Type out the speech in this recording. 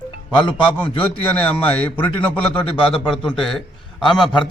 వాళ్ళు పాపం జ్యోతి అనే అమ్మాయి పురిటి నొప్పులతోటి బాధపడుతుంటే ఆమె భర్త.